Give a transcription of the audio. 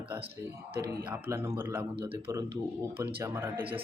असले तरी आपला नंबर लागून जातो आहे, परंतु ओपनच्या मराठ्याच्या.